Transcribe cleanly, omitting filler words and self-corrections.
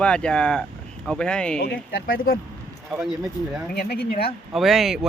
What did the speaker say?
ว่าจะเอาไปให้ โอเค จัดไปทุกคน เอาบางอย่างไม่กินอยู่แล้ว เงียนไม่กินอยู่แล้ว เอาไปให้